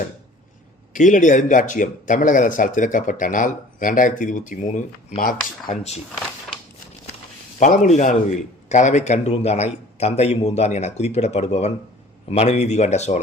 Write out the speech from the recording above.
கீழடி அருங்காட்சியகம் தமிழக அரசால் திறக்கப்பட்ட நாள் 2023 மார்ச் 5. பழமொழி நானூறில் கறவை கன்றூந்தானாய் தந்தையும் ஊந்தான் என குறிப்பிடப்படுபவன் மனுநீதி கொண்ட சோழன்.